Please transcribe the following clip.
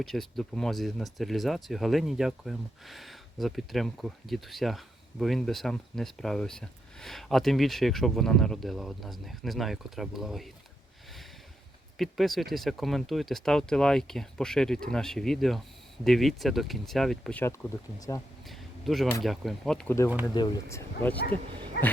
Участь в допомозі на стерилізацію. Галині дякуємо за підтримку дідуся, бо він би сам не справився. А тим більше, якщо б вона народила одна з них. Не знаю, котра була вагітна. Підписуйтеся, коментуйте, ставте лайки, поширюйте наші відео. Дивіться до кінця, від початку до кінця. Дуже вам дякуємо. От куди вони дивляться. Бачите?